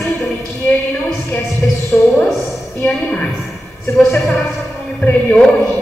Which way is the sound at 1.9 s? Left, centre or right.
Left.